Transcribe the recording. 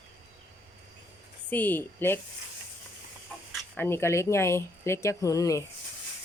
ซี่เหล็ก อันนี้ก็เหล็กใหญ่เหล็กจักหุนนี่